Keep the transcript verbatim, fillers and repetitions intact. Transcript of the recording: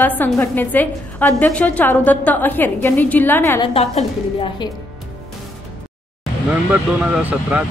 संघटनेचे अध्यक्ष चारुदत्त अहेर यांनी जिल्हा न्यायालयात दाखल केलेली आहे. नोव्हेंबर दोन हजार सतरा.